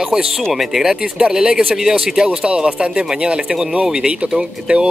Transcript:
Es sumamente gratis. Darle like a ese video si te ha gustado bastante. Mañana les tengo un nuevo videito. Tengo